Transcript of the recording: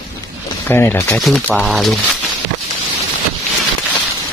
Cái này là cái thứ ba luôn.